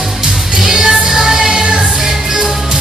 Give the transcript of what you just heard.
Pi la storia.